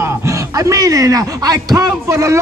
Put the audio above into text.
I mean it. I come for the